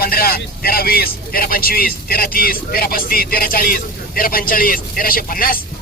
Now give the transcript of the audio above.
15, 13 20, 13 25, 13 30, 13 35, 13 40, 13 45, 1350.